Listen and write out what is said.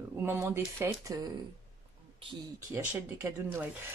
au moment des fêtes, qui achètent des cadeaux de Noël.